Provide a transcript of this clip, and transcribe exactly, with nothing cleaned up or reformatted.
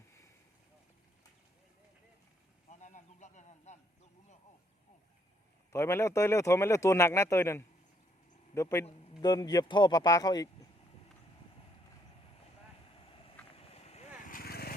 นั่นนั่นลุมแล้วนั่นนั่นลุมแล้วโอ้ ถอยมาเร็วเตยเร็วถอยมาเร็วตัวหนักนะเตยนั่น เดี๋ยวไปเดินเหยียบท่อประปาเขาอีก